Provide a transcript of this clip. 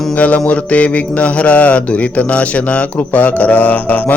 मंगलमूर्ते विघ्नहरा दुरितनाशना कृपा करा.